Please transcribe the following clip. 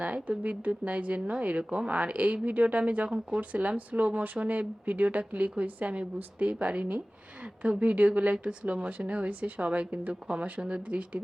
নাই, তো বিদ্যুৎ নাই জন্য এরকম। আর এই ভিডিওটা আমি যখন করছিলাম স্লো মোশনে ভিডিওটা ক্লিক হয়েছে, আমি বুঝতেই পারিনি। তো ভিডিওগুলো একটু স্লো মোশনে হয়েছে, সবাই কিন্তু ক্ষমা সুন্দর দৃষ্টি।